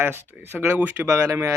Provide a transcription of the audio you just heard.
असतोय, सगळ्या गोष्टी बघायला मिळाल्या.